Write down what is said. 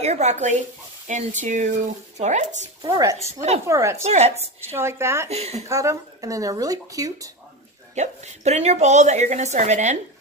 Your broccoli into florets? Florets, little florets. Florets. Just like that. Cut them, and then they're really cute. Yep. Put in your bowl that you're going to serve it in.